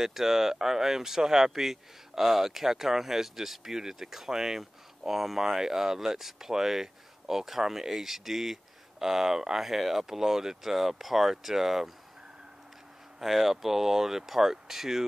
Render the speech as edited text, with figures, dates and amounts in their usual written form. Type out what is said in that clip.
I am so happy Capcom has disputed the claim on my Let's Play Okami HD. I had uploaded part 2.